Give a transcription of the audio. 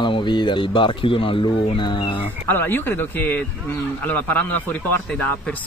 La movida, i bar chiudono all'una. Allora, io credo che, allora, parlando da fuori porta e da persona